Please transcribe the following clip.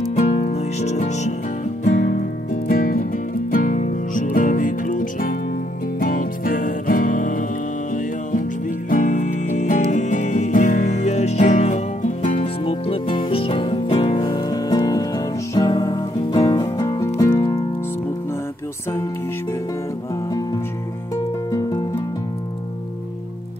najszczersze. Żurawi kluczem otwierają drzwi. Jesienią smutne piszę wiersze, smutne piosenki śpiewam ci.